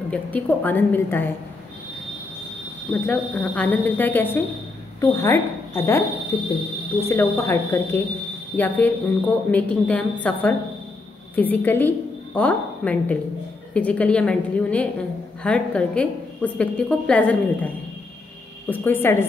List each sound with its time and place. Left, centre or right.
0.1 s speech: centre
2.9 s a woman's voice: centre
18.7 s speech: centre